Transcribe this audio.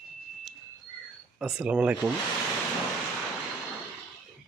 আসসালামু আলাইকুম।